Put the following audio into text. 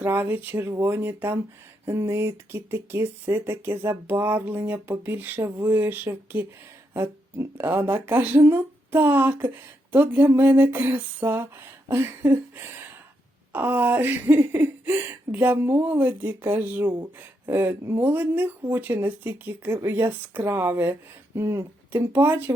Червоні там нитки, такі, все таке забарвлення, побільше вишивки. А вона каже: "Ну так, то для мене краса. А для молоді, кажу, молодь не хоче настільки яскраве. Тим паче.